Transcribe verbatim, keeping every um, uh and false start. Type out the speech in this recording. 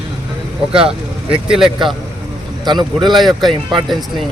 ఒక వ్యక్తి లెక్క తను గుడుల యొక్క ఇంపార్టెన్స్ని.